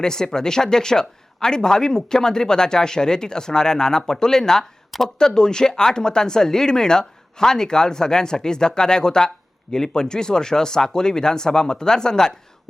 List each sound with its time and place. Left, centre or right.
0.0 s speech: centre